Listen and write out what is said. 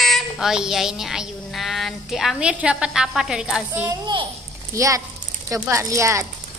Oh iya, ini ayunan. Di Amir dapat apa dari Kak Ozi? Ini. Lihat, coba lihat.